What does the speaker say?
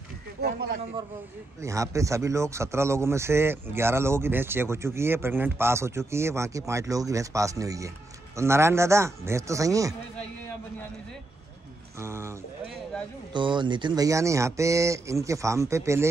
यहाँ पे सभी लोग 17 लोगों में से 11 लोगों की भैंस चेक हो चुकी है, प्रेग्नेंट पास हो चुकी है, बाकी 5 लोगों की भैंस पास नहीं हुई है। तो नारायण दादा भैंस तो सही है। तो नितिन भैया ने यहाँ पे इनके फार्म पे पहले।